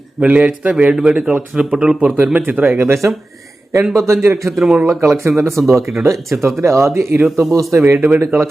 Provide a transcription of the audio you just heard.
വെള്ളിയാഴ്ചത്തെ world wide collection റിപ്പോർട്ടുകൾ പുറത്തു വരുമ്പോൾ ചിത്രം ഏകദേശം 85 ലക്ഷത്തിന് മുകളിലുള്ള കളക്ഷൻ തന്നെ സ്വന്തമാക്കിയിട്ടുണ്ട്. ചിത്രത്തിന്റെ ആദ്യ 29 ദിവസത്തെ world wide collection.